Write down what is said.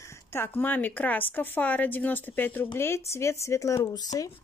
Так, маме краска фара 95 рублей, цвет светло-русый.